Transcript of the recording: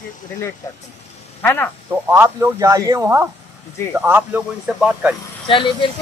Relate करते हैं, है ना? तो आप लोग जाइए वहाँ जी, तो आप लोग उनसे बात करिए। चलिए बिल्कुल।